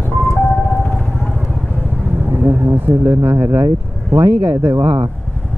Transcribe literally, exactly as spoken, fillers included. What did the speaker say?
यहाँ से लेना है राइट, वहीं गए थे वहाँ।